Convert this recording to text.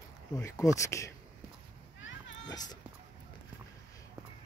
Ovih kocki. Ne znam.